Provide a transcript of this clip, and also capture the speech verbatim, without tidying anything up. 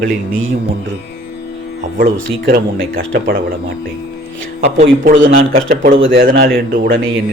நீயும் ஒன்று. அவ்வளவு சீக்கிரம் உன்னை கஷ்டப்பட விட மாட்டேன். அப்போ இப்பொழுது நான் கஷ்டப்படுவது எதனால் என்று உடனே என்.